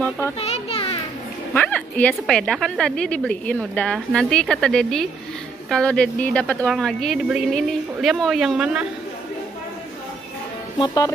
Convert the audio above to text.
Motor. Sepeda. Mana? Iya sepeda kan tadi dibeliin udah. Nanti kata Dedi kalau Dedi dapat uang lagi dibeliin ini. Dia mau yang mana? Motor.